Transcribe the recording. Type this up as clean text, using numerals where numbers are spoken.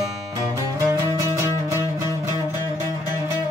(no speech)